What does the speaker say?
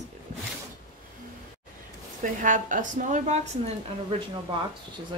So they have a smaller box and then an original box, which is